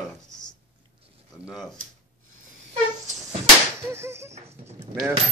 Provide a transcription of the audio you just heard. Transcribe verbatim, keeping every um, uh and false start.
Enough. Man.